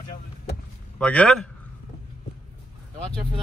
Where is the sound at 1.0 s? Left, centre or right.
Centre.